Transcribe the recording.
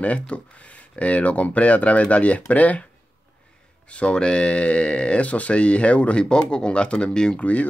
Esto. Lo compré a través de AliExpress, sobre esos 6 euros y poco, con gastos de envío incluido.